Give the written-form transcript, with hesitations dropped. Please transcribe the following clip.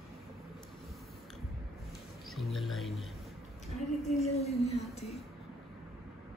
Single line है। अरे इतनी जल्दी नहीं आती।